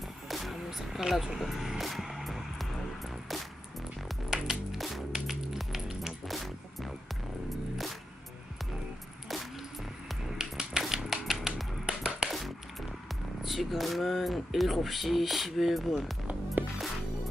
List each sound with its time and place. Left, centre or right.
0.3 s music: centre
1.8 s vehicle: centre
4.3 s music: centre
10.2 s music: centre
13.4 s speech: centre
16.6 s music: right